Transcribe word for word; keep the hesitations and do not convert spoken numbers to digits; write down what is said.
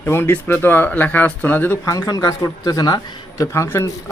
এবং ডিসপ্লে তো লেখা আসতো না, যেহেতু ফাংশন কাজ করতেছে না। তো ফাংশন।